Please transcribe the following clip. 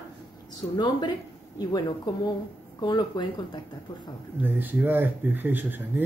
Su nombre y bueno, cómo lo pueden contactar, por favor. La yeshiva es Pirjei Shoshanim.